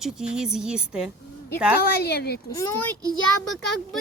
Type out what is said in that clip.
Її з'їсти. И Так? королеве отнести. Ну, я бы как бы.